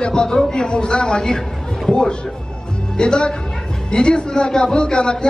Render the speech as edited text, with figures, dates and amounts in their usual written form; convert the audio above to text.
Подробнее мы узнаем о них позже. Итак, единственная кобылка на.